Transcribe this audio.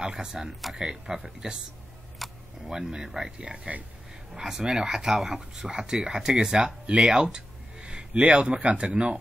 Halkaasaan, okay, perfect. Just one minute right here. Okay, waxaan sameynaya xataa waxaad tegaysaa layout. Layout markaan tagno.